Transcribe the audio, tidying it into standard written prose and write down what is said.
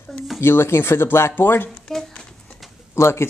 You looking for the blackboard? Yeah. Look, it's